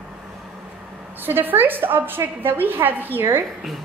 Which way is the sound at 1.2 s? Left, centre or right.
Right.